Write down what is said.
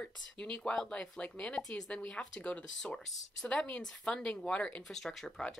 Unique wildlife like manatees, then we have to go to the source. So that means funding water infrastructure projects.